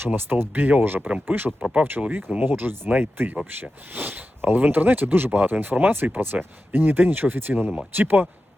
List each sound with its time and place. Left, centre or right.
0.0 s speech: right
2.0 s speech: centre
2.4 s speech: right